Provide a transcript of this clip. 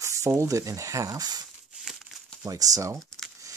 Fold it in half, like so.